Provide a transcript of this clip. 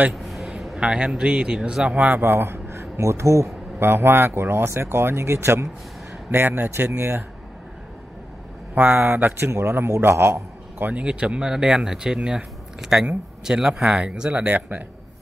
Hài Henry thì nó ra hoa vào mùa thu và hoa của nó sẽ có những cái chấm đen ở trên hoa, đặc trưng của nó là màu đỏ, có những cái chấm đen ở trên cái cánh, trên lắp hài cũng rất là đẹp đấy.